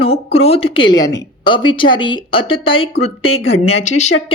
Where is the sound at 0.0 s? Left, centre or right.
Left.